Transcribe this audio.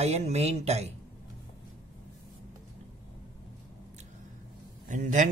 In main tie, and then